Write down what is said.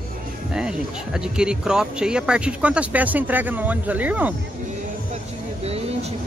É, gente, adquirir cropped aí. A partir de quantas peças você entrega no ônibus ali, irmão? A partir de 20.